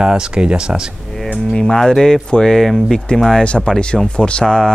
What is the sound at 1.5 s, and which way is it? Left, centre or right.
Speech, centre.